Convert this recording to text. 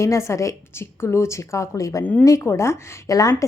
అయినా సరే చిక్కులు చికాకులు ఇవన్నీ కూడా ఎలాంటి.